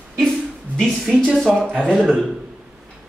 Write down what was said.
If these features are available,